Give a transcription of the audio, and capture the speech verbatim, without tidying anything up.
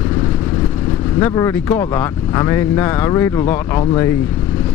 Never really got that. I mean, uh, I read a lot on the